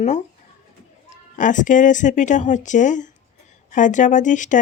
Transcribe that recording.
আজকের রেসিপিটা হচ্ছে হায়দ্রাবাদি।